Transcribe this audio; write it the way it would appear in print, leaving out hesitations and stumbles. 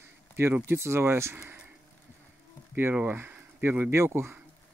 Первую птицу заваешь. Первую белку.